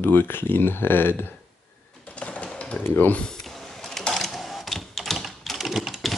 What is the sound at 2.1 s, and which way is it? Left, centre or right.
Sewing machine, left.